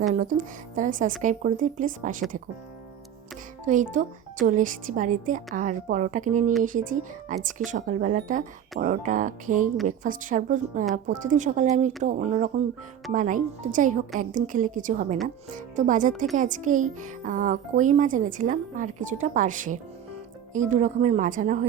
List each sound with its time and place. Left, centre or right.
0.0 s a child's voice: right
3.7 s a child's voice: right